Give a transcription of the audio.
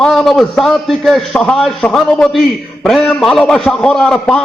মানব জাতিকে সহায় সহানুভূতি, প্রেম ভালোবাসা করার।